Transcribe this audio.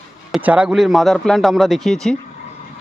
এই চারাগুলির mother plant আমরা দেখিয়েছি।